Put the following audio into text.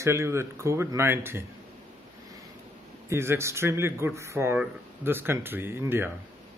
Tell you that COVID-19 is extremely good for this country, India.